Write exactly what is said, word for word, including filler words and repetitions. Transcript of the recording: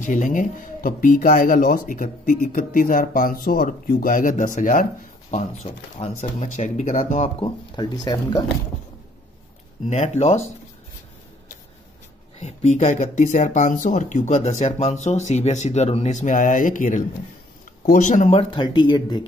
झेलेंगे। तो पी का आएगा लॉस इकतीस इकतीस हजार पांच सौ और क्यू का आएगा दस हजार पांच सौ। आंसर मैं चेक भी कराता हूं आपको। थर्टी सेवन का net loss P का इकतीस हजार पांच सौ और क्यू का दस हजार पांच सौ। सीबीएसई दो हजार उन्नीस में आया है ये केरल में। Question number thirty eight देखिए।